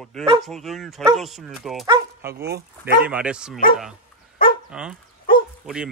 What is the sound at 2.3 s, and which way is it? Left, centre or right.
Speech, right.